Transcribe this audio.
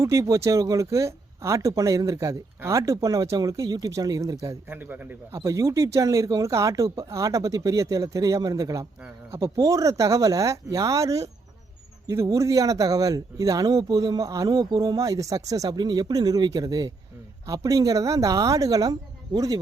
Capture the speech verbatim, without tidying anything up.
YouTube வச்சவங்களுக்கு ஆட்டு பண்ணை இருந்திருக்காது, ஆட்டு பண்ணை வச்சவங்களுக்கு யூடியூப் சேனல் இருந்திருக்காது. கண்டிப்பா கண்டிப்பா. அப்போ யூடியூப் சேனல் இருக்கவங்களுக்கு ஆட்டு ஆட்டை பற்றி பெரிய தெ- தெரியாமல் இருந்திருக்கலாம். ஆ, ஆ. அப்போ போடுற தகவலை யார் இது உறுதியான தகவல், இது அனுபவபூர்வமாக அனுபவபூர்வமாக இது சக்ஸஸ் அப்படின்னு எப்படி நிரூபிக்கிறது அப்படிங்கிறத அந்த ஆடுகளம் உறுதி.